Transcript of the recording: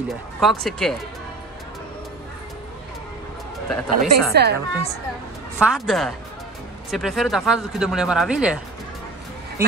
Qual que você quer? Tá pensando? Ela pensa. Fada? Você prefere o da Fada do que o da Mulher Maravilha?